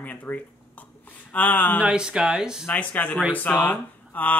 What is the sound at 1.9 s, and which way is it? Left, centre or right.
Speech, centre.